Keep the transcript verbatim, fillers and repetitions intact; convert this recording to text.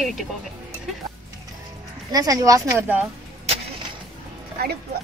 விட்டுக்கோங்க. என்ன சஞ்சு வாசனை வருதா? அடுப்பு.